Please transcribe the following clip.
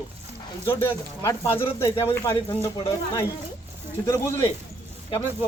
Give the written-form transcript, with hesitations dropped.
आणि जो माठ पाझरत नाही त्यामध्ये पाणी थंड पडत नाही. छिद्र बुजले की आपल्या.